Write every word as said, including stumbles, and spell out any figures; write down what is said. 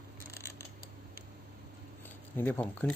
นี่เดี๋ยวผมขึ้น